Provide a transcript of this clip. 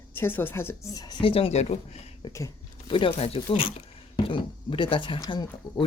채소 세정제로 이렇게 뿌려가지고 좀 물에다 한 5,